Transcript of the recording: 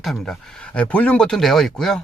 합니다. 볼륨 버튼 되어 있고요.